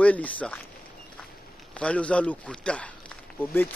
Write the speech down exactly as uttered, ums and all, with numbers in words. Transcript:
Elisa Fally oza lokuta, obeti.